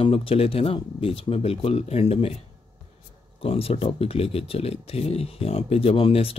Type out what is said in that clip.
हम लोग चले थे ना बीच में, बिल्कुल एंड में कौन सा टॉपिक लेके चले थे यहाँ पे, जब हमने।